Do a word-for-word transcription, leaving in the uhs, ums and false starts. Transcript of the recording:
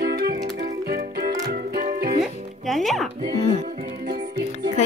嗯，燃料。嗯。可。